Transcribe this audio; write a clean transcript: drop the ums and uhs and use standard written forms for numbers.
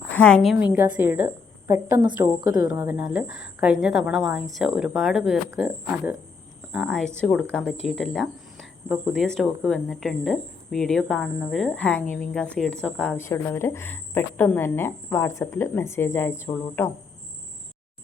ഹാങ്ങിങ് vinca seed പെട്ടെന്ന് stock തീർന്നതിനാൽ കഴിഞ്ഞ തവണ വാങ്ങിച്ച ഒരുപാട് പേർക്ക് അത് അയച്ചു കൊടുക്കാൻ പറ്റിയിട്ടില്ല. അപ്പോൾ പുതിയ സ്റ്റോക്ക് വന്നിട്ടുണ്ട്. വീഡിയോ കാണുന്നവർ ഹാങ്ങിങ് വിങ്ക സീഡ്സൊക്കെ ആവശ്യമുള്ളവർ പെട്ടെന്ന് തന്നെ വാട്സപ്പിൽ മെസ്സേജ് അയച്ചോളൂ കേട്ടോ.